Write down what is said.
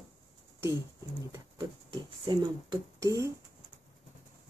Petit입니다. Petit, c'est mon petit.